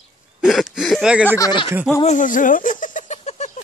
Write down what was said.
Raga.